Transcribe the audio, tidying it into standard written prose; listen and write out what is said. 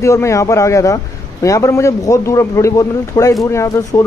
और मैं यहाँ पर आ गया था। यहाँ पर मुझे बहुत दूर, थोड़ी बहुत मतलब थोड़ा ही दूर, यहाँ पर 100।